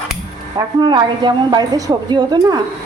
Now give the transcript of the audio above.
এখন আর আগে যেমন বাড়িতে সবজি হতো না,